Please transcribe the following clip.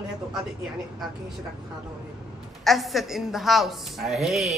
Lahayd oo adi yani aa ka heshid aa ka qaadan lahayd. Asad in the house. Ahey.